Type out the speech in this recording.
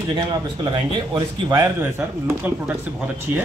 जगह में आप इसको लगाएंगे। और इसकी वायर जो है sir local product से बहुत अच्छी है।